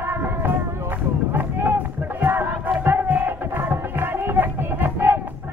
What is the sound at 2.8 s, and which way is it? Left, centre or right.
Music, right.